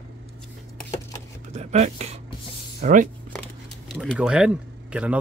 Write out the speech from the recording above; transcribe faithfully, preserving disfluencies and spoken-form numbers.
Put that back. All right. Let me go ahead and get another.